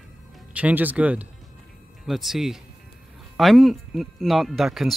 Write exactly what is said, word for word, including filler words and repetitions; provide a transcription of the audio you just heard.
Change is good. Let's see. I'm n- not that concerned.